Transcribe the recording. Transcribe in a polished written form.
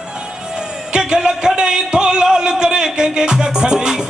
ڪنهن کي لک ڏئي ٿو لال ڪري، ڪنهن کي ڪک ڏئي.